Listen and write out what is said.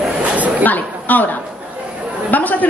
Vale, ahora vamos a hacer